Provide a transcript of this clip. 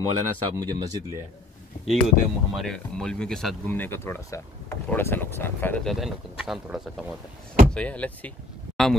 मौलाना साहब मुझे मस्जिद ले आए। यही होता है हमारे मौलवियों के साथ घूमने का थोड़ा सा नुकसान, फ़ायदा ज़्यादा है, नुकसान थोड़ा सा कम होता है। सो या let's see. हाँ।